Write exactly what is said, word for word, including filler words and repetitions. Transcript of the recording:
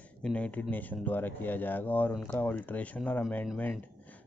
United nation द्वारा किया जाएगा और उनका ऑल्ट्रेशन और अमेंडमेंट।